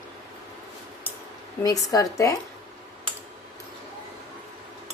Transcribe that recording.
Mix करते.